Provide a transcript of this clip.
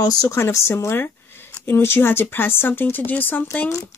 Also kind of similar, in which you have to press something to do something.